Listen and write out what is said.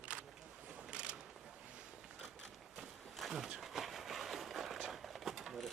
Good.